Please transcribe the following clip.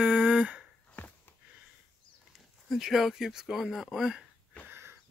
The trail keeps going that way.